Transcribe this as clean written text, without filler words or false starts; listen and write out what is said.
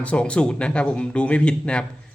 2 สูตรนะถ้าผมดูไม่ผิดนะครับ